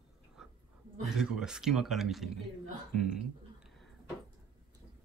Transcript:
おでこが隙間から見てるね。うん。